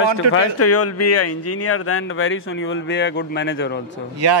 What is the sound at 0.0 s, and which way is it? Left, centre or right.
A man's voice, left.